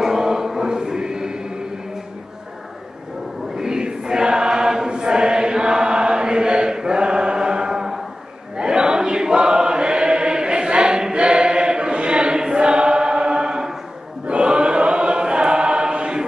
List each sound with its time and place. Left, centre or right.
0.0 s chant: centre
3.5 s choir: right
4.9 s chant: right
8.5 s choir: right
14.2 s choir: right